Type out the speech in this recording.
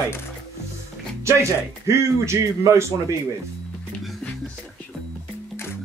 JJ, who would you most want to be with?